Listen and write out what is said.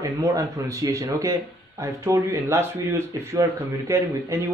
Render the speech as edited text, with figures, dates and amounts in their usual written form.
And more on pronunciation, okay? I've told you in last videos, if you are communicating with anyone.